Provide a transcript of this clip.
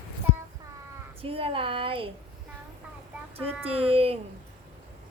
เจ้าค่ะ ชื่ออะไร น้องป่าเจ้าค่ะ ชื่อจริง